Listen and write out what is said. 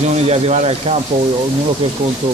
Bisogna di arrivare al campo ognuno per conto.